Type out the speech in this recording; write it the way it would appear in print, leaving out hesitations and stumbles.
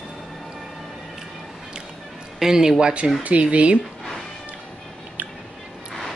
And they watching TV.